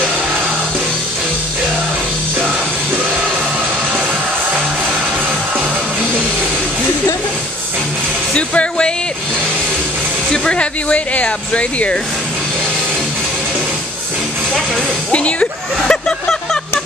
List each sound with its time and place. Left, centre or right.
8.4 s music: left
10.3 s speech: centre
15.9 s a sound: centre